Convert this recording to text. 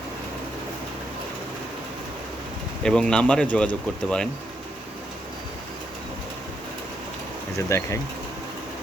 এবং নাম্বারে যোগাযোগ করতে পারেন। এই যে দেখাই।